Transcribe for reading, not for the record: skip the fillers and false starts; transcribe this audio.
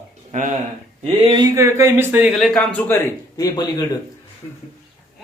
हा, हे इकडे काही मिस्त्री लय काम चुकार आहे हे पलीकडं.